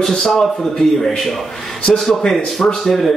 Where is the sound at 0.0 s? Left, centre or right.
Centre.